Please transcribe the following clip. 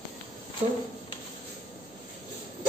तो।